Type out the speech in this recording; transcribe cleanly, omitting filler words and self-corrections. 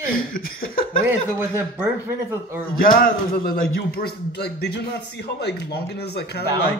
Wait, so was it burnt finish or Yeah, like you burst. Like, did you not see how like Longinus like kind of like?